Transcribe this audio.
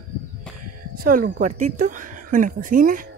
Solo un cuartito, una cocina.